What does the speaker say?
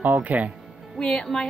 Okay. My